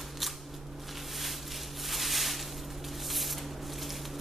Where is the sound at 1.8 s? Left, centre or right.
Centre.